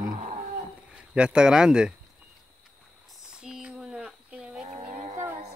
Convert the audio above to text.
Ya está grande. Sí, una que le ve que viene estaba así.